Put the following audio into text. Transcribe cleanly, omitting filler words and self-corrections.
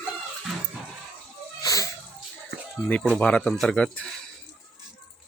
નિપુણ ભારત અંતર્ગત.